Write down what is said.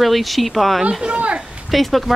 Really cheap on Facebook